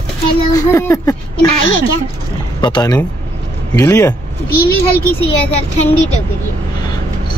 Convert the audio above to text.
Hello, ये नहाई है क्या? पता नहीं, गीली है? गीली हल्की सी है, ठंडी टपरी है।